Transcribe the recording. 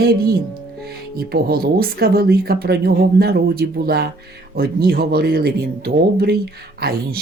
Він? І поголоска велика про нього в народі була. Одні говорили, він добрий, а інші.